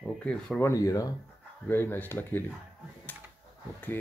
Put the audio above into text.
Okay, for 1 year, huh? Very nice, luckily. Okay.